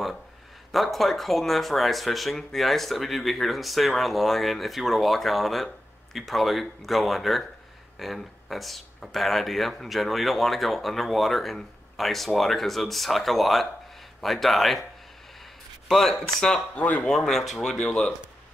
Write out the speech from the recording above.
Not quite cold enough for ice fishing. The ice that we do get here doesn't stay around long, and if you were to walk out on it, you'd probably go under, and that's a bad idea in general. You don't want to go underwater in ice water because it would suck a lot. Might die. But it's not really warm enough to really be able to